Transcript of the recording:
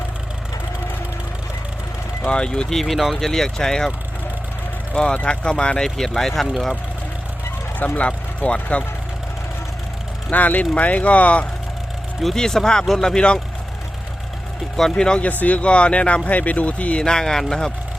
ก็อยู่ที่พี่น้องจะเรียกใช้ครับ ก็ทักเข้ามาในเพจหลายท่านอยู่ครับ สำหรับฟอร์ดครับ น่าเล่นไหมก็ อยู่ที่สภาพรถแล้วพี่น้อง ก่อนพี่น้องจะซื้อก็แนะนำให้ไปดูที่หน้างานนะครับ